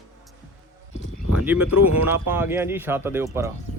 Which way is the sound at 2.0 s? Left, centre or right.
Centre.